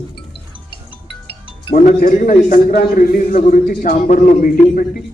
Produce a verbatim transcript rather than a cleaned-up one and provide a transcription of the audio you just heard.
మొన్న జరిగిన ఈ సంక్రాంతి రిలీజ్ల గురించి ఛాంబర్లో మీటింగ్ పెట్టి.